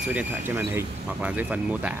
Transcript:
Số điện thoại trên màn hình hoặc là dưới phần mô tả.